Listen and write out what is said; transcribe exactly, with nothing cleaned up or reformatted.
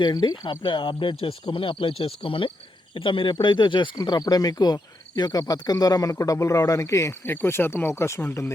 చేయండి, apply update చేసుకోమని, apply చేసుకోమని. ఇట్లా మీరు ఎప్పుడైతే చేసుకుంటారో అప్పుడే మీకు ఈ యొక్క పథకం ద్వారా మనకు డబ్బులు రావడానికి ఎక్కువ శాతం అవకాశం ఉంటుంది.